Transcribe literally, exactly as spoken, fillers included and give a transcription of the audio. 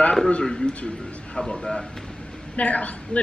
Rappers or YouTubers? How about that? They're all